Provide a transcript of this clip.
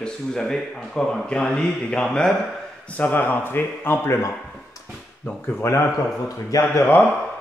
Si vous avez encore un grand lit, des grands meubles, ça va rentrer amplement. Donc voilà encore votre garde-robe.